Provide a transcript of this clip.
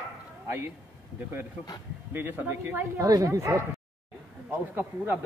आइए देखो, ये देखो, लीजिए सर देखिए। अरे नहीं सर। और उसका पूरा।